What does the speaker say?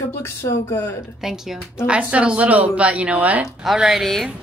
Makeup looks so good. Thank you. I said a little, but you know what? Alrighty.